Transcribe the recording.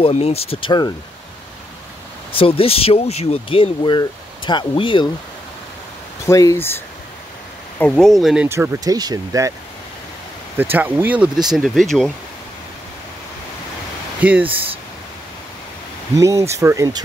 Means to turn. So this shows you again where ta'wil plays a role in interpretation, that the ta'wil of this individual, his means for